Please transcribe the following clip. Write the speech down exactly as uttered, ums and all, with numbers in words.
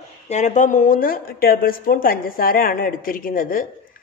ഞാനിപ്പോൾ മൂന്ന് table spoon പഞ്ചസാരയാണ് എടുത്തിരിക്കുന്നത്.